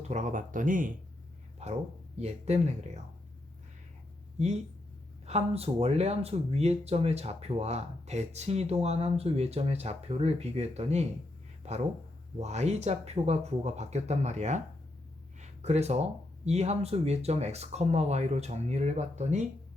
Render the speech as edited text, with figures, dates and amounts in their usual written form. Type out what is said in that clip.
돌아가 봤더니 바로 얘 때문에 그래요. 이 함수, 원래 함수 위의 점의 좌표와 대칭 이동한 함수 위의 점의 좌표를 비교했더니 바로 y좌표가 부호가 바뀌었단 말이야. 그래서 이 함수 위의 점 x, y로 정리를 해봤더니